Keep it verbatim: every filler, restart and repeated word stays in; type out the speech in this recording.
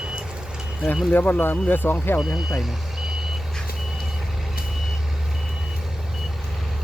เนี่ยมันเหลือบ่ลอยมันเหลือสองแถวนี่ข้างใต้นี่